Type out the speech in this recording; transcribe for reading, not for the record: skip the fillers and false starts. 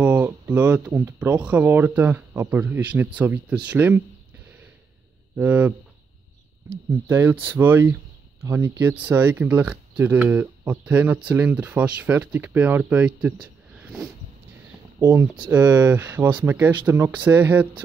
Blöd unterbrochen worden, aber ist nicht so weiter schlimm. In Teil 2 habe ich jetzt eigentlich den Athena-Zylinder fast fertig bearbeitet. Und was man gestern noch gesehen hat,